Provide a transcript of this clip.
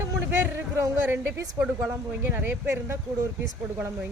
3 பேர் இருக்கிறவங்க 2 பீஸ் போட்டு குழம்பு வைங்க. நிறைய பேர் இருந்தால் கூட ஒரு பீஸ் போட்டு குழம்பு வைங்க.